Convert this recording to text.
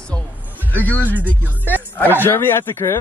It was ridiculous. Was Jeremy at the crib?